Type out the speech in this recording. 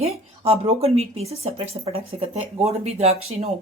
ಆ broken wheat pieces separate ಸಪ್ರೇಟಾಗಿ ಸಿಗುತ್ತೆ. ಗೋಡಂಬಿ ದ್ರಾಕ್ಷಿನೂ.